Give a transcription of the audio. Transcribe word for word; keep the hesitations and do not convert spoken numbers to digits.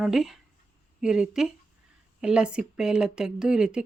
ನೋಡಿ, ಈ ರೀತಿ ಎಲ್ಲ ಸಿಪ್ಪೆ ಎಲ್ಲ ತೆಗೆದು ಈ ರೀತಿ.